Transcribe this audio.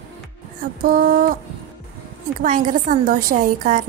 അപ്പോൾ എനിക്ക് ഭയങ്കര സന്തോഷമായി. കാരണം